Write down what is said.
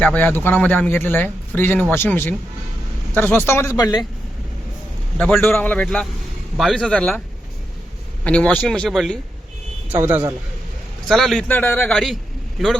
त्या या दुकानामध्ये आम्ही घेतलेलं आहे फ्रीज आणि वॉशिंग मशीन. तर स्वस्तामध्येच पडले. डबल डोर आम्हाला भेटला 22,000ला आणि वॉशिंग मशीन पडली 14,000ला. चला, इथनं डायरेक्ट गाडी लोड.